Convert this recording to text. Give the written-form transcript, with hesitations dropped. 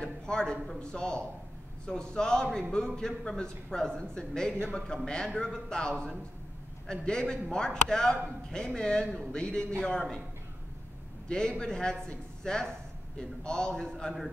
Departed from Saul. So Saul removed him from his presence and made him a commander of 1,000. And David marched out and came in, leading the army. David had success in all his undertakings.